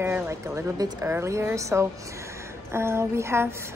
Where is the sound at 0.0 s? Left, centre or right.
Centre.